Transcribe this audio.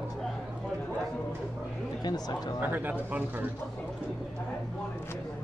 It kind of sucked a lot. I heard that's a fun card.